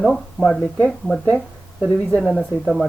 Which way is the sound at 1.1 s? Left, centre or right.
Right.